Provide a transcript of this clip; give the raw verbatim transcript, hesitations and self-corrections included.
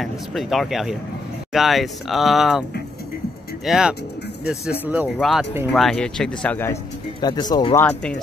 It's pretty dark out here. Guys, um, yeah, this this little rod thing right here. Check this out, guys. Got this little rod thing.